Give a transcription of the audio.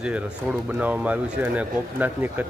જે રસોડું બનાવવામાં આવ્યું છે અને ગોપનાથની.